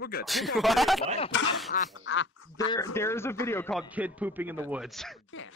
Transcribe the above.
We're good. What? There is a video called Kid Pooping in the Woods.